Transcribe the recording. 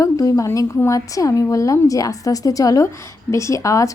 দুই মানিক ঘুমাচ্ছে, আমি বললাম যে আস্তে আস্তে চলো, বেশি আওয়াজ।